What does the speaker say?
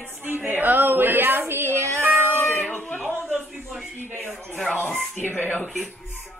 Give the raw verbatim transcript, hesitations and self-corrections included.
Steve Aoki. Oh, we out here. All of those people are Steve Aoki. They're all Steve Aoki.